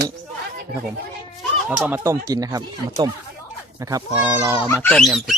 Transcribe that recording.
นะครับผม แล้วก็มาต้มกินนะครับ มาต้ม นะครับ พอเราเอามาต้มเนี่ยมันจะ